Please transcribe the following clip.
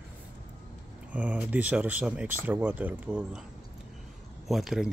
These are some extra water for watering.